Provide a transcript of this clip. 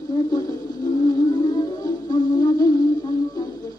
Και ποτέ καμιά δεν ήταν.